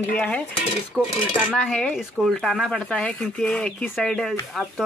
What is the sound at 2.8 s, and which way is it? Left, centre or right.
Speech, left.